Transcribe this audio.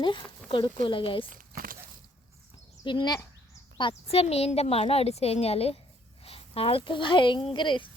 കൊടുക്കൂല ഗൈസ്. പിന്നെ പച്ച മീനിന്റെ മണം അടിച്ചു കഴിഞ്ഞാൽ ആൾക്ക് ഭയങ്കര.